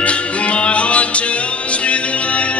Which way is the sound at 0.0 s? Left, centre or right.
Left.